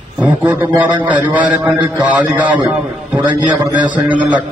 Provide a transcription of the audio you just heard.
പൂക്കോട്ടുംപാടം, കരുവാരക്കുണ്ട്, കാളികാവ് തുടങ്ങിയ പ്രദേശങ്ങളിലുള്ള